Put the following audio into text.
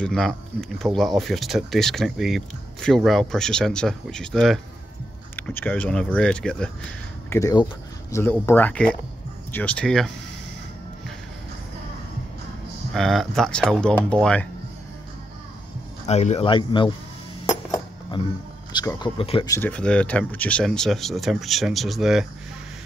In that, you can pull that off. You have to disconnect the fuel rail pressure sensor, which is there, which goes on over here to get it up. There's a little bracket just here. That's held on by a little 8mm, and it's got a couple of clips in it for the temperature sensor, so the temperature sensor's there.